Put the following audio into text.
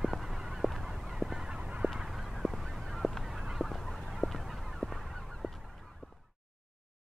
(no speech)